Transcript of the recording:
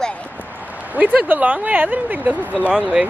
We took the long way? I didn't think this was the long way.